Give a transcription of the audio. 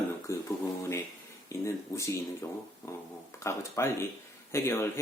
그 부분에 있는 우식이 있는 경우 가급적 빨리 해결해.